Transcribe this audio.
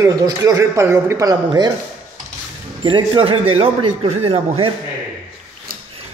Los dos closets para el hombre y para la mujer. Tiene el closet del hombre y el closet de la mujer.